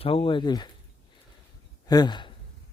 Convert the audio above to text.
좌우 애들.